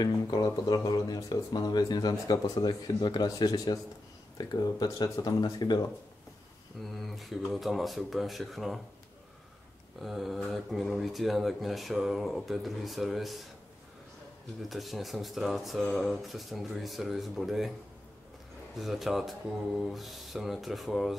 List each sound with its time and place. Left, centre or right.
0.0 s speech: left
2.7 s speech: left
7.0 s speech: centre
9.9 s speech: centre
14.6 s speech: centre
18.8 s speech: centre